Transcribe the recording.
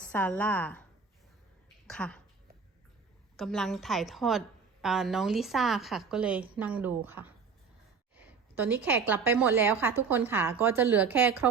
ซาร่า ค่ะ กำลังถ่ายทอด น้องลิซ่าค่ะ ก็เลยนั่งดูค่ะ ตอนนี้แขกกลับไปหมดแล้วค่ะ ทุกคนค่ะ ก็จะเหลือแค่ครอบ